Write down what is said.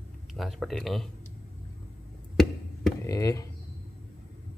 Nah, seperti ini. Oke.